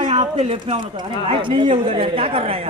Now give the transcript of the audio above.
यहाँ आपके लेफ्ट में होना था। अरे लाइट नहीं है उधर यार, क्या कर रहा है यार?